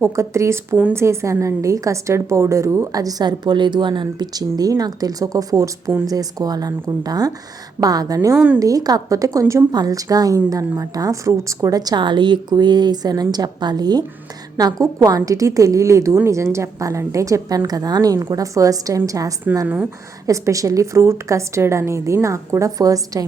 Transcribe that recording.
ఒక 3 స్పూన్స్ వేసానండి custard powder. అది సరిపోలేదు అని అనిపించింది నాకు. తెలిసి ఒక 4 స్పూన్స్ వేసుకోవాలనుకుంటా. బాగానే ఉంది, కాకపోతే కొంచెం పల్చగా అయిందనమాట. ఫ్రూట్స్ కూడా చాలా ఎక్కువ వేసానని చెప్పాలి. నాకు క్వాంటిటీ తెలియలేదు నిజం చెప్పాలంటే. చెప్పాను కదా, నేను కూడా ఫస్ట్ టైం చేస్తున్నాను. Especially fruit custard అనేది నాకు కూడా ఫస్ట్ టైం.